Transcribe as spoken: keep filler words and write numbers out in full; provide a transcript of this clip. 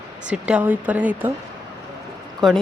सिट्ट्या होईपर्यंत इथं कणिक.